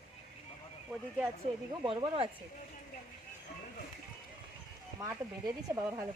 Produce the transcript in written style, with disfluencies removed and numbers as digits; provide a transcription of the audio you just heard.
ওদিকে আছে, এদিকেও বড় বড় আছে। মা তো বেঁধে দিচ্ছে বাবা ভালো।